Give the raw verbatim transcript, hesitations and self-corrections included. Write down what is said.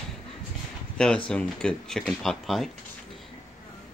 That was some good chicken pot pie.